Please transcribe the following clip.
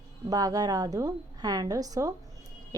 బాగా రాదు hand. So.